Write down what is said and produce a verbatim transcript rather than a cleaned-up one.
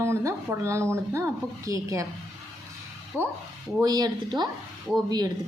ஒன்று தான், போடலாலும் ஒன்று தான். அப்போ கே கேப். இப்போது ஓஏ எடுத்துட்டோம், ஓபி எடுத்துட்டோம்.